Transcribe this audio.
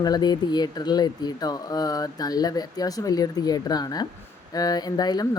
ഞങ്ങളതേ തിയേറ്ററിൽ എത്തിയിട്ടോ. നല്ല അത്യാവശ്യം വലിയൊരു തിയേറ്ററാണ്. എന്തായാലും.